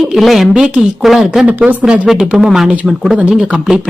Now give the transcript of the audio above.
இல்ல எம்பிஏக்கு ஈக்குவலா இருக்க அந்த post graduate diploma management கூட வந்து நீங்க கம்ப்ளீட்.